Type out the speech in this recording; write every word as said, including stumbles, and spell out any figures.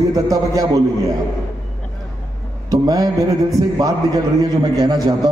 दत्ता पर क्या बोलेंगे आप? तो मैं, मेरे दिल से एक बात निकल रही है जो मैं कहना चाहता हूं।